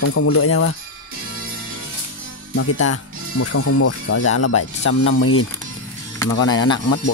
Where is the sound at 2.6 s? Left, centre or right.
Left.